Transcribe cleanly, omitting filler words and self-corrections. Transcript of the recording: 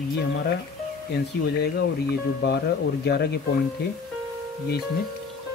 ये हमारा NC हो जाएगा और ये जो 12 और 11 के पॉइंट थे ये इसमें।